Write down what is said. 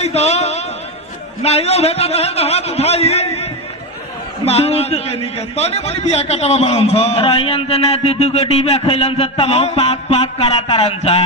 तो नाइयो भेटा रहे तो हाथ उठाई महाराज के निके तनी मनी बिया कटवा बनन्छ। रहियन्छ ना, दु दुगो डिबा खैलन्छ तब पाक पाक करा तरन्छ।